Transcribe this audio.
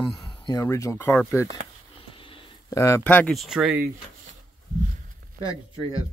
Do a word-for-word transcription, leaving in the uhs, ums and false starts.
You know, original carpet. Uh, package tray. Package tray has